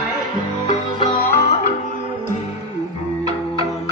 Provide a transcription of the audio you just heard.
Gió hiu hiu buồn.